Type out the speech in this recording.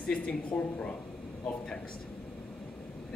Existing corpora of text.